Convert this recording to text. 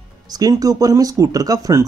screen के ऊपर हमें स्कूटर का फ्रंट